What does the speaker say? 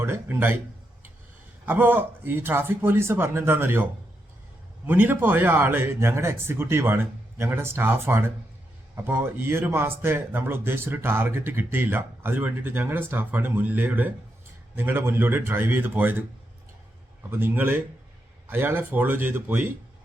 അവിടെ ഉണ്ടായി. അപ്പോൾ ഈ ട്രാഫിക് പോലീസ് പറഞ്ഞെന്താണെന്നറിയോ, മുന്നിൽ പോയ ആള് ഞങ്ങളുടെ എക്സിക്യൂട്ടീവാണ്, ഞങ്ങളുടെ സ്റ്റാഫാണ്. അപ്പോൾ ഈ ഒരു മാസത്തെ നമ്മൾ ഉദ്ദേശിച്ചൊരു ടാർഗറ്റ് കിട്ടിയില്ല, അതിനു വേണ്ടിയിട്ട് ഞങ്ങളുടെ സ്റ്റാഫാണ് നിങ്ങളുടെ മുന്നിലൂടെ ഡ്രൈവ് ചെയ്ത് പോയത്. അപ്പോൾ നിങ്ങൾ അയാളെ ഫോളോ ചെയ്ത് പോയി.